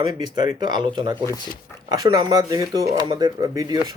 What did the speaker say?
আমি বিস্তারিত আলোচনা করেছি। আসুন, আমরা যেহেতু আমাদের ভিডিও